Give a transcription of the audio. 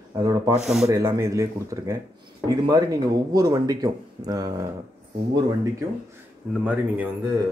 அதோட part number எல்லாமே இதிலே கொடுத்துருக்கேன். இது மாதிரி நீங்கள் ஒவ்வொரு வண்டிக்கும் இந்த மாதிரி நீங்கள் வந்து.